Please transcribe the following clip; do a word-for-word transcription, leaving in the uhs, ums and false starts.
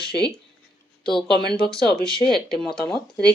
অবশ্যই। তো কমেন্ট বক্সে অবশ্যই একটা মতামত রেখে।